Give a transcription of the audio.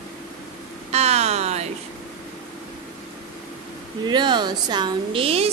R. R sound is.